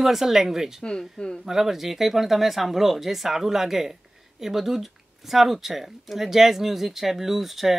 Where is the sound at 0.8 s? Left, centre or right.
Centre.